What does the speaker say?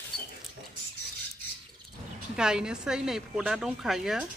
गायनोसै नै पटआ दंखायो।